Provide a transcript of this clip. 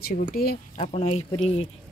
ଗୋଟିଏ ଆପଣ ଏହିପରି।